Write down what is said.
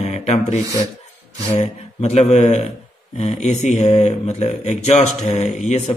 है, टेम्परेचर है, मतलब एसी है, मतलब एग्जॉस्ट है, ये सब।